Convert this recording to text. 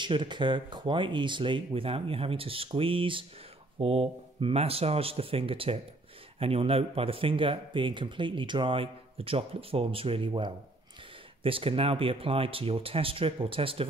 Should occur quite easily without you having to squeeze or massage the fingertip. And you'll note by the finger being completely dry, the droplet forms really well. This can now be applied to your test strip or test device.